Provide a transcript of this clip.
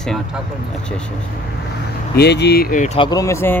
ठाकुर। अच्छा, ये जी ठाकुरों में से हैं।